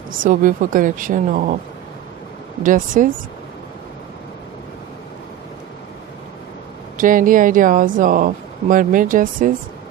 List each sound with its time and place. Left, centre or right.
0.2 s speech: right
2.6 s speech: right
7.0 s speech: right